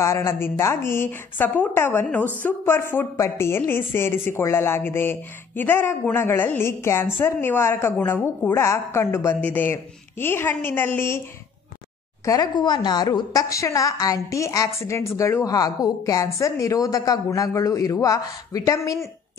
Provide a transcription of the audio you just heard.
ಕಾರಣದಿಂದಾಗಿ ಸಪೋಟಾವನ್ನು super food ಪಟ್ಟಿಯಲ್ಲಿ ಸೇರಿಸಿಕೊಳ್ಳಲಾಗಿದೆ. ಇದರ ಗುಣಗಳಲ್ಲಿ ಕ್ಯಾನ್ಸರ್ ನಿವಾರಕ ಗುಣವೂ ಕೂಡ ಕಂಡುಬಂದಿದೆ. ಈ ಹಣ್ಣಿನಲ್ಲಿ ಕರಗುವ ನಾರು, ತಕ್ಷಣ ಆಂಟಿ ಆಕ್ಸಿಡೆಂಟ್ಸ್ಗಳು ಹಾಗೂ ಕ್ಯಾನ್ಸರ್ ನಿರೋಧಕ ಗುಣಗಳು ಇರುವ ವಿಟಮಿನ್.